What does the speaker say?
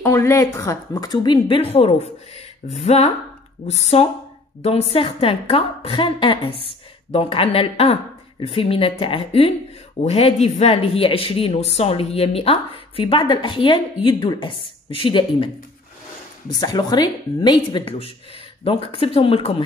En lettres، مكتوبين بالحروف. 20 و 100 dans certains cas prennent un S. Donc عندنا ال 1 ال féminin تاعه une، وهذه 20 اللي هي 20 و 100 اللي هي 100، في بعض الأحيان يدوا ال S، ماشي دائما، بصح الآخرين ما يتبدلوش. Donc كتبتهم لكم.